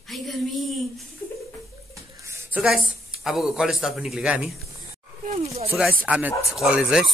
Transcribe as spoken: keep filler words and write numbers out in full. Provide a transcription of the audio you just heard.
High गर्मी। So guys, अब कलेजतर्फ निक्लेको हामी। So guys, I'm at college है।